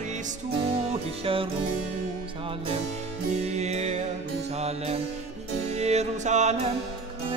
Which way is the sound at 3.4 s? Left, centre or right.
Right.